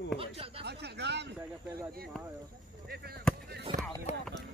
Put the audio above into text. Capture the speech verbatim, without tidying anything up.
Pega pesado demais, ó.